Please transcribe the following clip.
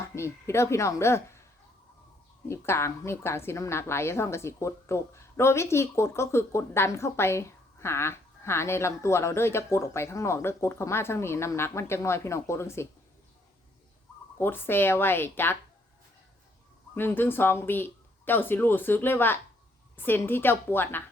นี่พี่เด้อพี่น้องเด้อ นิ้วกลาง นิ้วกลางสิน้ำหนักหลาย ยายทองก็สิกดจก โดยวิธีกดก็คือกดดันเข้าไปหาในลำตัวเราเด้อ อย่ากดออกไปทางนอกเด้อ กดเข้ามาทางนี้ น้ำหนักมันจักหน่อยพี่น้อง กดจั่งซี้ กดแช่ไว้จัก 1 ถึง 2 วิ เจ้าสิรู้สึกเลยว่าเส้นที่เจ้าปวดนะ